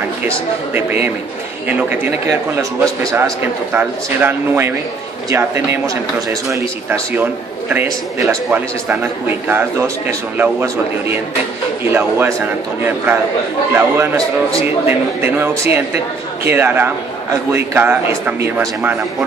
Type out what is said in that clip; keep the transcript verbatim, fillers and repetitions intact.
Tanques D P M. En lo que tiene que ver con las uvas pesadas, que en total serán nueve, ya tenemos en proceso de licitación tres, de las cuales están adjudicadas dos, que son la uva Sol de Oriente y la uva de San Antonio de Prado. La uva de, nuestro de, de Nuevo Occidente quedará adjudicada esta misma semana. Por